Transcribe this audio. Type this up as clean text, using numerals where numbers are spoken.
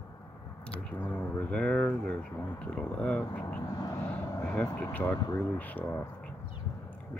There's one over there. There's one to the left. I have to talk really soft.